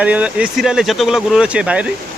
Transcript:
এই সিরিয়ালে যতগুলো গরু রয়েছে বাইরে।